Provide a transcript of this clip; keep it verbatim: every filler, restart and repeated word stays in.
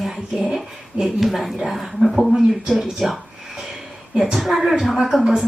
에게 예, 임하니라. 오늘 본문 일 절이죠. 예, 천하를 장악한 것은.